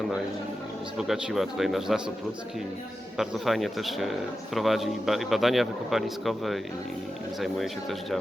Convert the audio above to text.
No i wzbogaciła tutaj nasz zasób ludzki. Bardzo fajnie też się prowadzi i badania wykopaliskowe i zajmuje się też